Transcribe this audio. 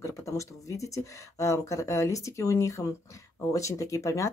Потому что вы видите, листики у них очень такие помятые.